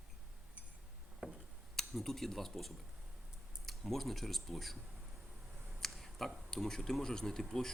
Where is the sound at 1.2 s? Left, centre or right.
Right.